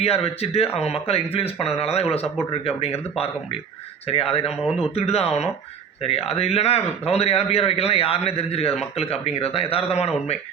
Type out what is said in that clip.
வச்சுட்டு அவங்க மக்களை இன்ஃப்ளூயன்ஸ் பண்ணதுனால தான் இவ்வளோ சப்போர்ட் இருக்குது அப்படிங்கிறது பார்க்க முடியும். சரி, அதை நம்ம வந்து ஒத்துக்கிட்டு தான் ஆகணும். சரி, அது இல்லைனா சௌந்தர்யா பிஆர் வைக்கலன்னா யாருன்னே தெரிஞ்சிருக்காது மக்களுக்கு அப்படிங்கிறது தான் யதார்த்தமான உண்மை.